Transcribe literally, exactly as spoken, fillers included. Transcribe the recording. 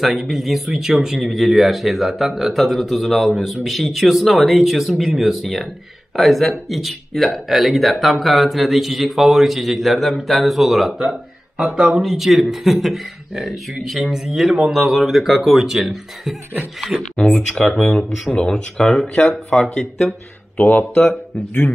Sanki bildiğin su içiyormuşsun gibi geliyor her şey zaten. Tadını tuzunu almıyorsun. Bir şey içiyorsun ama ne içiyorsun bilmiyorsun yani. O yüzden iç. Gider. Öyle gider. Tam karantinada içecek favori içeceklerden bir tanesi olur hatta. Hatta bunu içelim. Yani şu şeyimizi yiyelim, ondan sonra bir de kakao içelim. Muzu çıkartmayı unutmuşum da onu çıkarırken fark ettim. Dolapta dün